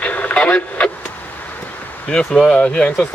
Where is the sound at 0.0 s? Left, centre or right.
Left.